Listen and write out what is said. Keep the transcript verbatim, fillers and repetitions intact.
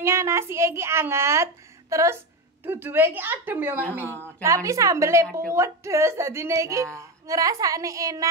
Nasi iki anget, terus duduhe iki adem ya, Mami. Ya, jangan Tapi sambele adem. Pedes, dadine iki Ya. ngerasakne enak.